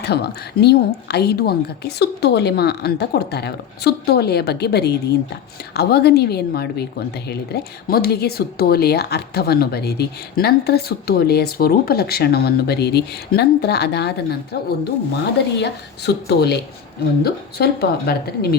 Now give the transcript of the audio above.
ಅಥವಾ ನೀವು 5 ಅಂಕಕ್ಕೆ ಸುತ್ತೋಲೆ ಅಂತ ಕೊಡ್ತಾರೆ ಅವರು, ಸುತ್ತೋಲೆಯ ಬಗ್ಗೆ ಬರೀರಿ ಅಂತ. ಆವಾಗ ನೀವೇನು ಮಾಡಬೇಕು ಅಂತ ಹೇಳಿದರೆ, ಮೊದಲಿಗೆ ಸುತ್ತೋಲೆಯ ಅರ್ಥವನ್ನು ಬರೀರಿ, ನಂತರ ಸುತ್ತೋಲೆಯ ಸ್ವರೂಪ ಲಕ್ಷಣವನ್ನು ಬರೀರಿ, ನಂತರ ಅದಾದ ನಂತರ ಒಂದು ಮಾದರಿಯ ಸುತ್ತೋಲೆ ಒಂದು ಸ್ವಲ್ಪ ಬರೆದರೆ ನಿಮಗೆ.